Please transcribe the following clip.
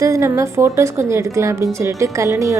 அடுத்தது நம்ம ஃபோட்டோஸ் கொஞ்சம் எடுக்கலாம் அப்படின்னு சொல்லிட்டு கல்லணையோட.